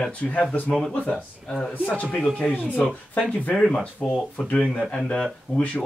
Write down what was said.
To have this moment with us. It's such a big occasion. So thank you very much for doing that, and we wish you